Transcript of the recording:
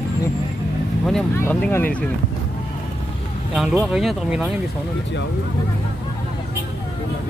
Nih, cuman yang berhenti nggak nih di sini? Yang dua kayaknya terminalnya di sono. Di Ciawi.